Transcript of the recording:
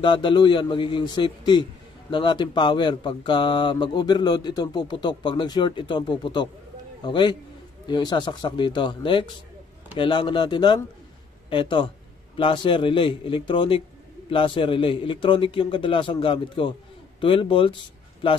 Dadaluyan, magiging safety ng ating power. Pagka mag-overload, ito ang puputok. Pag nag-short, ito ang puputok. Okay? Yung isasaksak dito. Next, kailangan natin ng eto, flasher relay. Electronic flasher relay. Electronic yung kadalasang gamit ko. 12 volts.